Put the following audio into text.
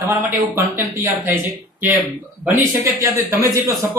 તમારા માટે એવું કન્ટેન્ટ તૈયાર થાય છે કે બની શકે ત્યાં તમે જેટલો સપોર્ટ.